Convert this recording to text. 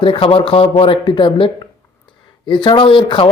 খাবার খাওয়ার পর একটি ট্যাবলেট। এছাড়াও এর খাওয়া।